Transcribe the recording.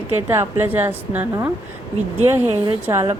అయితే అప్లై చేస్తున్నాను. విద్య హెయిర్ చాలా.